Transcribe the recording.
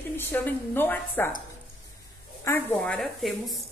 Me chamem no WhatsApp. Agora temos